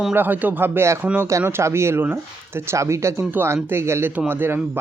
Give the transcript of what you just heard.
তোমরা হয়তো ভাববে এখনও কেন চাবি এলো না। তো চাবিটা কিন্তু আনতে গেলে তোমাদের আমি।